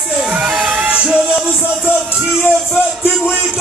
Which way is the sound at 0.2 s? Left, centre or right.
Centre.